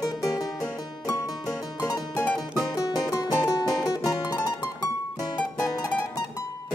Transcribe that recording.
(no speech)